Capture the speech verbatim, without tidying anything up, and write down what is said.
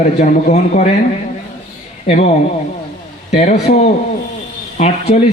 জন্মগ্রহণ করেন এবং তেরোশো আটচল্লিশ।